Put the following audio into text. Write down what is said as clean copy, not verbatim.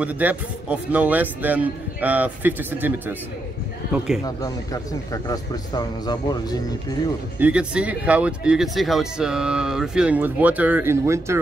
With a depth of no less than 50 centimeters. Okay. На данной картинке как раз представлен забор в зимний период. You can see how it's refilling with water in winter.